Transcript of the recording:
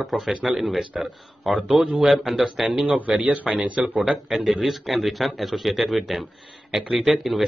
Professional investor or those who have understanding of various financial products and the risk and return associated with them. Accredited